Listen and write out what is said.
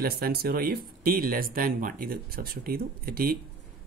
Less than 0 if t less than 1. ഇത് substitute ചെയ്തു. T.